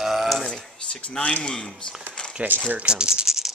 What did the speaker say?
How many? 6, 9 wounds. Okay, here it comes.